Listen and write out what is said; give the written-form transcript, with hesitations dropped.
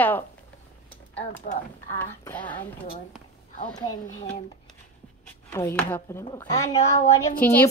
Help. But after I'm doing helping him. Oh, you helping him? Okay. I know. I want him. Can you